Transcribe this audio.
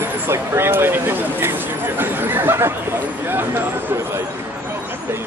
This like Korean lady. Yeah. Like.